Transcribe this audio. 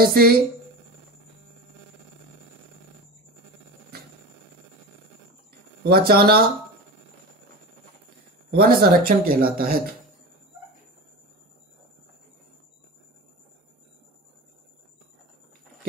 से बचाना वन संरक्षण कहलाता है।